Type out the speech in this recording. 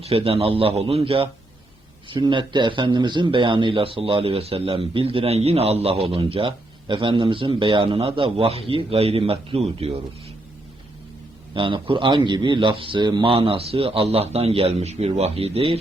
Lütfeden Allah olunca, sünnette Efendimizin beyanıyla sallallahu aleyhi ve sellem bildiren yine Allah olunca, Efendimizin beyanına da vahyi gayrimetlu diyoruz. Yani Kur'an gibi lafzı, manası Allah'tan gelmiş bir vahiy değil.